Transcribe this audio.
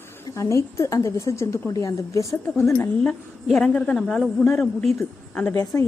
அனைத்து அந்த விஷ ஜந்துக்களுடைய அந்த விஷத்தை வந்து நல்லா இறங்குறத நம்மளால் உணர முடியுது. அந்த விஷம்.